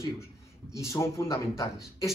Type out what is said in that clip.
Hijos y son fundamentales.